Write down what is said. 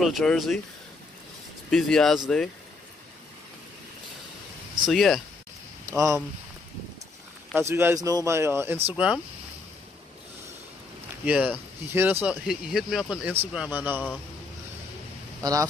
Jersey. It's busy as day. So yeah, as you guys know, my Instagram. Yeah, he hit us up. He hit me up on Instagram and asked.